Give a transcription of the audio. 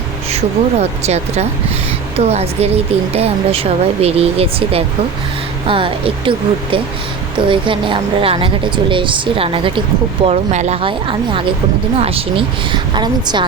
শুভ রথযাত্রা। তো আজকের এই দিনটায় আমরা সবাই বেরিয়ে গেছি, দেখো একটু ঘুরতে। তো এখানে আমরা রানাঘাটে চলে এসেছি। রানাঘাটে খুব বড় মেলা হয়। আমি আগে কোনোদিনও আসিনি, আর আমি।